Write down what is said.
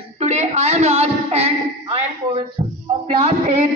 Today I am Raj and I am Kovid of class 8.